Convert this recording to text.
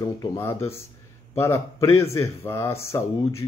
Tomadas para preservar a saúde.